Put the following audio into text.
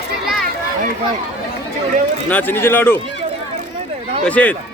नाचणीचे लाडू कसे आहेत?